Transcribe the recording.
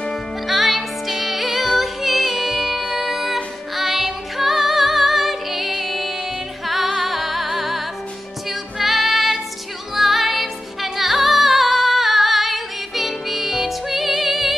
But I'm still here. I'm cut in half. Two beds, two lives, and I live in between.